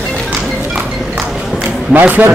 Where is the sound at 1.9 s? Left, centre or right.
Right.